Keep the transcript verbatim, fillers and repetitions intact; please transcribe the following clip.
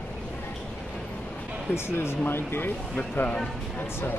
This is my gate, but um, it's uh,